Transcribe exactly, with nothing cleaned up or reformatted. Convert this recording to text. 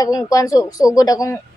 Akong kuan sugod akong.